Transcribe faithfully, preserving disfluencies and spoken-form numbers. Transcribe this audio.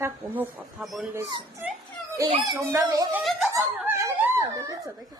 কোনো কথা বললে শোনে। এই তোমরা দেখেছো দেখেছো দেখেছো।